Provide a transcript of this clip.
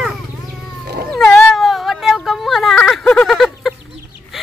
Nè, đeo công mà nè.